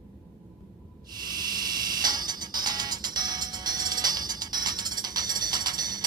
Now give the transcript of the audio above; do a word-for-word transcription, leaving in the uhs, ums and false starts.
(no speech)